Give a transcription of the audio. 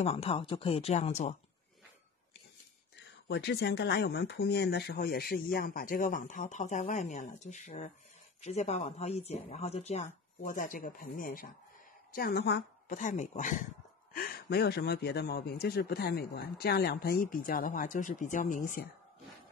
网套就可以这样做。我之前跟兰友们铺面的时候也是一样，把这个网套套在外面了，就是直接把网套一剪，然后就这样窝在这个盆面上。这样的话不太美观，没有什么别的毛病，就是不太美观。这样两盆一比较的话，就是比较明显。